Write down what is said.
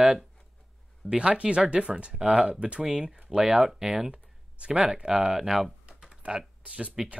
That the hotkeys are different between layout and schematic. Now, that's just because.